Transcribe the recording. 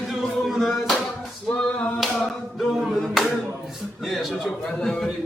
Иду назад. Не, я шучу, правильно говорить.